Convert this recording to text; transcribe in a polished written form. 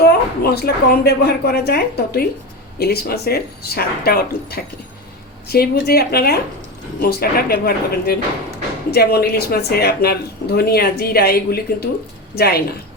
মশলা কম ব্যবহার করা যায় ততই ইলিশ মাছের স্বাদটা অটুট থাকে। সেই বুঝে আপনারা মশলাটা ব্যবহার করবেন। যেমন ইলিশ মাছে আপনার ধনিয়া, জিরা এগুলি কিন্তু যায় না।